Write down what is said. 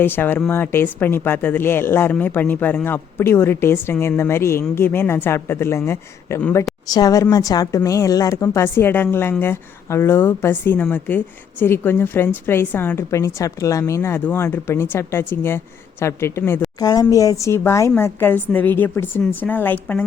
Shawarma taste பண்ணி பார்த்ததுலையே எல்லாருமே பண்ணி பாருங்கள். அப்படி ஒரு டேஸ்ட்டுங்க. இந்த மாதிரி எங்கேயுமே நான் சாப்பிட்டது இல்லைங்க. ரொம்ப ஷவர்மா சாப்பிட்டுமே எல்லாருக்கும் பசி அடங்கலைங்க. அவ்வளோ பசி நமக்கு. சரி, கொஞ்சம் French fries order பண்ணி சாப்பிட்றலாமேன்னு அதுவும் ஆர்டர் பண்ணி சாப்பிட்டாச்சுங்க. சாப்பிட்டுட்டு மெது கிளம்பியாச்சு. பாய் மக்கள்ஸ். இந்த வீடியோ பிடிச்சிருந்துச்சுன்னா லைக் பண்ணுங்கள்.